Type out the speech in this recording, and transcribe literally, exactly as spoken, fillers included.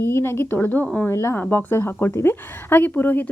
ಕ್ಲೀನಾಗಿ ತೊಳೆದು ಎಲ್ಲ ಬಾಕ್ಸಲ್ಲಿ ಹಾಕ್ಕೊಳ್ತೀವಿ. ಹಾಗೆ ಪುರೋಹಿತರು.